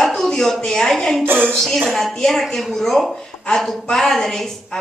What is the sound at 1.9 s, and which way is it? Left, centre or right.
Speech, centre.